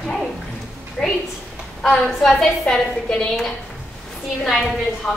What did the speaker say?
Okay, great. So as I said at the beginning, Steve and I have been talking.